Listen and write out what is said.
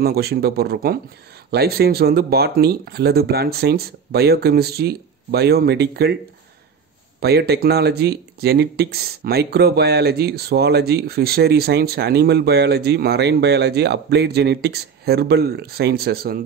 தான் question paper இருக்கும். Life science வந்து botany அல்லது plant science, biochemistry, biomedical, biotechnology, genetics, microbiology, zoology, fishery science, animal biology, marine biology, applied genetics, herbal sciences வந்து.